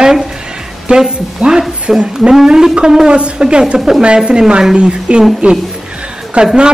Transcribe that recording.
Guess what? Me little most forget to put my cinnamon leaf in it. Because now.